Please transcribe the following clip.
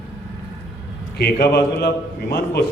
की एका बाजूला विमान.